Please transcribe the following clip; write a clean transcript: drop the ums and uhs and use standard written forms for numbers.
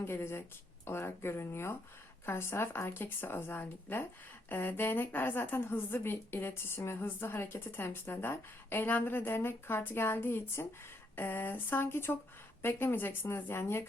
Gelecek olarak görünüyor. Karşı taraf erkekse özellikle. Değnekler zaten hızlı bir iletişimi, hızlı hareketi temsil eder. Eylemde de değnek kartı geldiği için sanki çok beklemeyeceksiniz. Yani.